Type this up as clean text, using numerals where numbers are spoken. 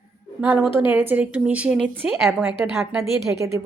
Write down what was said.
ভালো মতো নেড়েচেড়ে একটু মিশিয়ে নিচ্ছি এবং একটা ঢাকনা দিয়ে ঢেকে দেব।